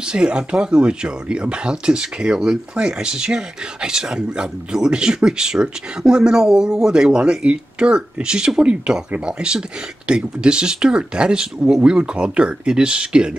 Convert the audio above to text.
Say, I'm talking with Jody about this kaolin clay. I says, yeah. I said, I'm doing this research. Women all over the world, they want to eat dirt. And she said, what are you talking about? I said, this is dirt. That is what we would call dirt. It is skin.